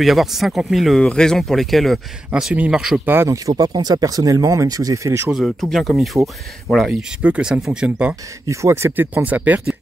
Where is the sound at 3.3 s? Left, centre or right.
Right.